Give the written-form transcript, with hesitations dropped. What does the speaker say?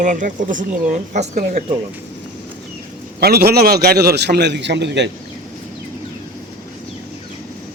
ওলানটা কত সুন্দর ওলান, ফার্স্ট ক্লাস একটা ওলান। পানু ধর না, গাড়িটা ধর, সামনের দিকে, সামনের দিকে আয়।